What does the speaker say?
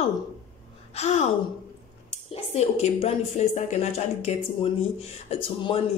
How? Let's say, okay, brand influencer can actually get money, some money.